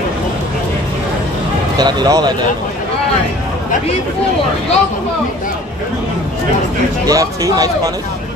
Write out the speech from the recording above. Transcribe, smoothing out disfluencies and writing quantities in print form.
Then I need all that damage. Yeah, F2, nice punish.